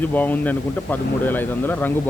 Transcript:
బాగుంది అనుకుంటే 13,500. రంగు.